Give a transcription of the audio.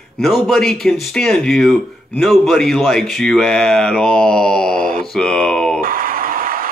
Nobody can stand you. Nobody likes you at all. So.